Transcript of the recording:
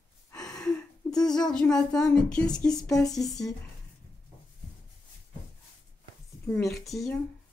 2 heures du matin, mais qu'est-ce qui se passe ici? C'est une myrtille.